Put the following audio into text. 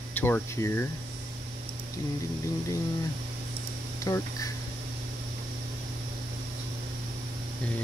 Torque here. Ding, ding, ding, ding. Torque.